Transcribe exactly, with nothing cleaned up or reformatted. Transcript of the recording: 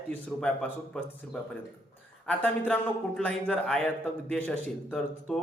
तीस रुपयापासून पस्तीस रुपयापर्यंत. आता मित्रांनो, कुठलाही जर आयातक देश असेल तर तो.